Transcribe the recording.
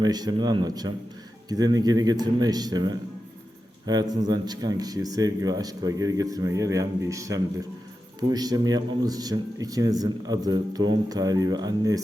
İşlemini anlatacağım. Gideni geri getirme işlemi hayatınızdan çıkan kişiyi sevgi ve aşkla geri getirmeye yarayan bir işlemdir. Bu işlemi yapmamız için ikinizin adı, doğum tarihi ve anne